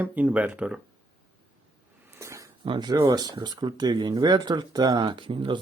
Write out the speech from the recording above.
Інвертор. Отже, ось, розкрутив я інвертор. Так, він.